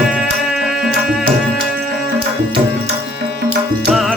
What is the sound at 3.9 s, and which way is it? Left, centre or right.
Music, centre.